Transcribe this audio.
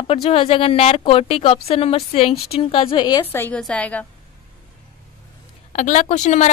पर जो हो जाएगा narcotic. Option number 16 का जो ए सही हो जाएगा। अगला क्वेश्चन हमारा।